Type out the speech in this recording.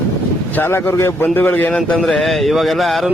ಚಾಲಕರಿಗೆ, ಬಂಧುಗಳಿಗೆ ಏನಂತಂದ್ರೆ, ಇವಾಗೆಲ್ಲ ಯಾರು.